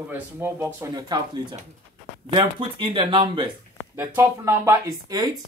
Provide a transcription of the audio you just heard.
A small box on your calculator. Then put in the numbers. The top number is 8.